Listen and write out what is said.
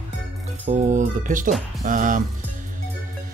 For the pistol.